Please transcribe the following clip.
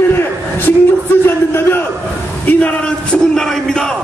신경 쓰지 않는다면 이 나라는 죽은 나라입니다.